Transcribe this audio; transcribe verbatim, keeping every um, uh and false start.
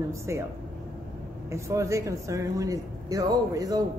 Themselves. As far as they're concerned, when it's, it's over, it's over.